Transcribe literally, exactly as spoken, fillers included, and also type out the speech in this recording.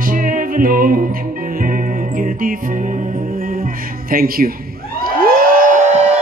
Thank you.